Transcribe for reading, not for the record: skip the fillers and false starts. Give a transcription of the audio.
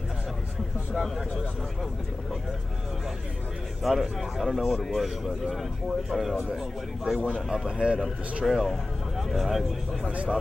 I don't know what it was, but I don't know. They went up ahead up this trail, and I stopped.